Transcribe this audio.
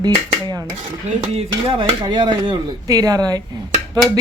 Beef fry ആണ്. തീരാറായി, കഴിയാറായതേ ഉള്ളൂ. തീരാറായി. ഇപ്പോൾ.